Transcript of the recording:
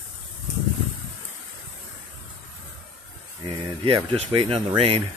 And yeah, we're just waiting on the rain.